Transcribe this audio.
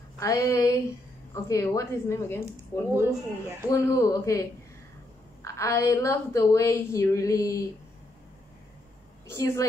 Okay, what is his name again? Wonhoo? Wonhoo, yeah. Wonhoo, okay. I love the way he really, he's like.